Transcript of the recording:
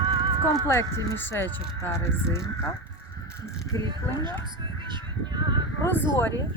В комплекті мішечок та резинка, кріплення. Прозорі.